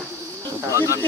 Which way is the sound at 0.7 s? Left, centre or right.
Right.